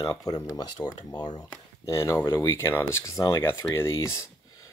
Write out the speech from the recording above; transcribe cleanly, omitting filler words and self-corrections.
I'll put them in my store tomorrow. Then over the weekend, I'll just, because I only got 3 of these.